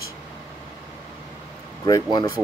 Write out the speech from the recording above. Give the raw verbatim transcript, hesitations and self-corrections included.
Great, wonderful.